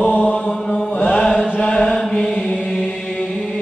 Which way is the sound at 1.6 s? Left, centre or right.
Left.